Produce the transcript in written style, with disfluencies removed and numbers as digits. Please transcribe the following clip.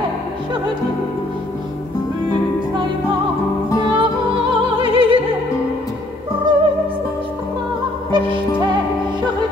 Fächere dich, Röslein auf der Heide, Röslein sprach, ich fächere.